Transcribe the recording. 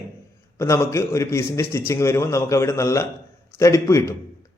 അപ്പം നമുക്ക് ഒരു പീസിന്റെ സ്റ്റിച്ചിങ് വരുമ്പോൾ നമുക്കവിടെ നല്ല തടിപ്പ് കിട്ടും.